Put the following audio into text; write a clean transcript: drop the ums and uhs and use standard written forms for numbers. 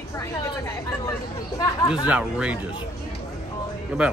This is outrageous. About.